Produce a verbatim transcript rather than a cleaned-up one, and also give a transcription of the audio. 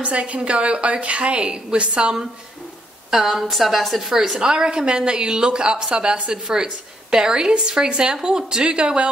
They can go okay with some um, subacid fruits, and I recommend that you look up subacid fruits. Berries, for example, do go well.